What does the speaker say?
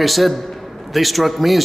I said, they struck me as